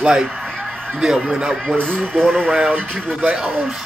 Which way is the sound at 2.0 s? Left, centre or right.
Right.